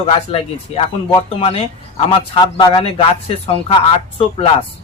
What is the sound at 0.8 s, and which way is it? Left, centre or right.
Speech, left.